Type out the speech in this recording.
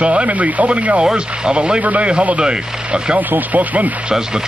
Time in the opening hours of a Labor Day holiday. A council spokesman says the